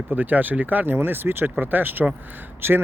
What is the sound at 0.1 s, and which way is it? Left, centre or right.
Speech, right.